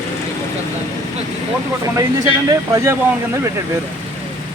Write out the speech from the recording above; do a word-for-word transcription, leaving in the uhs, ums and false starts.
Port కొట్టకుండా ఏం చేశాడంటే ప్రజాభవన్ కింద పెట్టాడు పేరు.